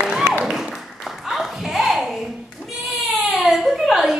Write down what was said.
Okay. Man, look at all you.